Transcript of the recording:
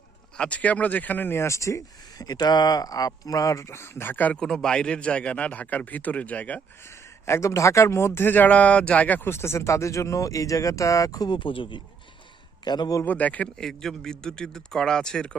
আজকে আমরা যেখানে নিয়ে আসছি এটা আপনার ঢাকার কোনো বাইরের জায়গা না, ঢাকার ভিতরের জায়গা। একদম ঢাকার মধ্যে যারা জায়গা খুঁজতেছেন তাদের জন্য এই জায়গাটা খুব উপযোগী। কেন বলবো, দেখেন একদম বিদ্যুৎ টিদ্যুৎ করা আছে, এরকম।